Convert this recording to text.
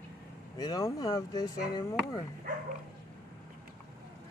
We don't have this anymore.